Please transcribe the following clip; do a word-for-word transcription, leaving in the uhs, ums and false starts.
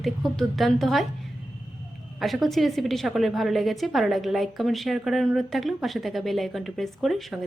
খুব দুর্দান্ত হয়। আশা করছি রেসিপিটি সকলের ভালো লেগেছে। ভালো লাগলে like, comment, share করার অনুরোধ থাকলেও পাশে থাকা বেল আইকনটি প্রেস করে সঙ্গে।